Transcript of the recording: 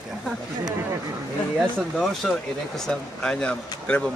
I ja sam došao i rekao sam, Anja, trebamo